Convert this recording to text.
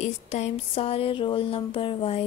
इस टाइम सारे roll number wise.